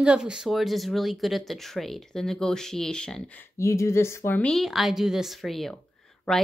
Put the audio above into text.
Of Swords is really good at the trade, the negotiation. You do this for me, I do this for you, right?